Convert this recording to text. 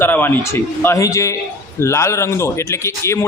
કરાવવાની છે. અહીં જે લાલ રંગનો એટલે કે એ.